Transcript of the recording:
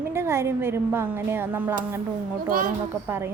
കാര്യം വരുമ്പോൾ അങ്ങനെ നമ്മൾ അങ്ങോട്ടും ഇങ്ങോട്ടും ഓരോന്നൊക്കെ പറയും.